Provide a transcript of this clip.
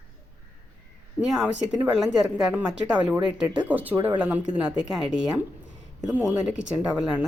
ഇനി ആവശ്യത്തിന് വെള്ളം ചേർക്കും, കാരണം മറ്റു ടവൽ കൂടെ ഇട്ടിട്ട് കുറച്ചുകൂടെ വെള്ളം നമുക്കിതിനകത്തേക്ക് ആഡ് ചെയ്യാം. ഇത് മൂന്നും എന്റെ കിച്ചൺ ടവലാണ്.